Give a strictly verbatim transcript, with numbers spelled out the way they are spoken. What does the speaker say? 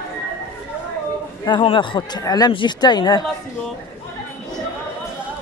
ها هما خوت على مجهتين. ها.